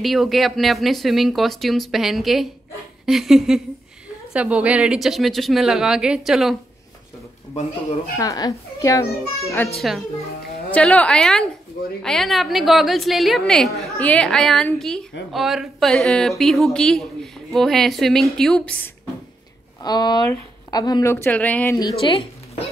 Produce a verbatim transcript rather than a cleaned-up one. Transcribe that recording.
Ready हो गए अपने अपने स्विमिंग कॉस्ट्यूम्स पहन के। सब हो गए रेडी, चश्मे चश्मे लगा के। चलो चलो बंद तो करो। हाँ क्या, अच्छा चलो अयान, अयान आपने गॉगल्स ले लिए अपने? ये अयान की और पीहू की वो है स्विमिंग ट्यूब्स। और अब हम लोग चल रहे हैं नीचे।